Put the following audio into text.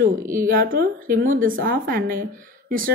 You have to remove this off and instead.